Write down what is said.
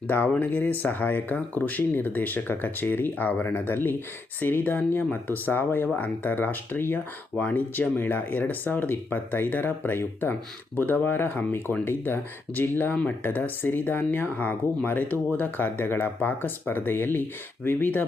ದಾವಣಗೆರೆ ಸಹಾಯಕ ಕೃಷಿ ನಿರ್ದೇಶಕ ಕಚೇರಿ ಆವರಣದಲ್ಲಿ ಸಿರಿಧಾನ್ಯ ಮತ್ತು ಸಾವಯವ ಅಂತಾರಾಷ್ಟ್ರೀಯ ವಾಣಿಜ್ಯ ಮೇಳ 2025ರ ಪ್ರಯುಕ್ತ ಬುಧವಾರ ಹಮ್ಮಿಕೊಂಡಿದ್ದ ಜಿಲ್ಲಾ ಮಟ್ಟದ ಸಿರಿಧಾನ್ಯ ಹಾಗೂ ಮರೆತುಹೋದ ಖಾದ್ಯಗಳ ಪಾಕ ಸ್ಪರ್ಧೆಯಲ್ಲಿ ವಿವಿಧ.